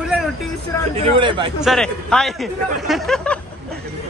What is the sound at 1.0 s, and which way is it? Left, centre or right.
Speech, centre.